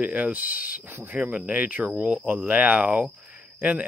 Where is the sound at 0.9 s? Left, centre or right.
Right.